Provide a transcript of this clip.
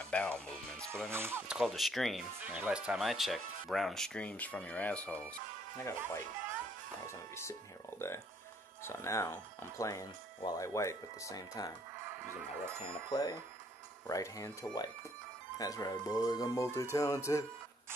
Bowel movements, but I mean, it's called a stream. And last time I checked, brown streams from your assholes. I gotta wipe. I was gonna be sitting here all day. So now I'm playing while I wipe at the same time. Using my left hand to play, right hand to wipe. That's right, boys, I'm multi-talented.